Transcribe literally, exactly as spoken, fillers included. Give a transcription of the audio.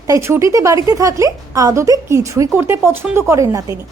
তাই ছুটিতে বাড়িতে থাকলে আদতে কিছুই করতে পছন্দ করেন না তিনি।